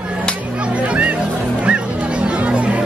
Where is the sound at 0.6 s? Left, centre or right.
Right.